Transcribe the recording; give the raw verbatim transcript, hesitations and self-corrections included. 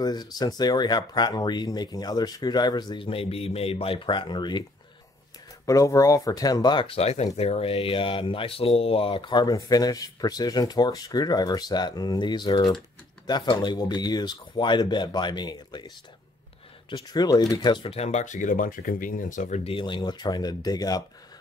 Since they already have Pratt and Read making other screwdrivers, these may be made by Pratt and Read. But overall, for ten bucks, I think they're a uh, nice little uh, carbon finish precision torque screwdriver set, and these are definitely will be used quite a bit by me, at least. Just truly because for ten bucks you get a bunch of convenience over dealing with trying to dig up